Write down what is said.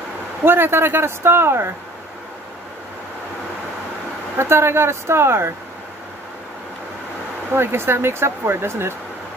What? I thought I got a star! I thought I got a star! Well, I guess that makes up for it, doesn't it?